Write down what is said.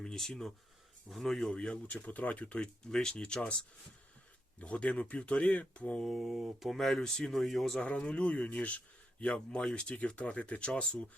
Мені сіно в гнойові. Я лучше потрачу той лишній час, годину-півтори, помелю сіно і його загранулюю, ніж я маю стільки втратити часу.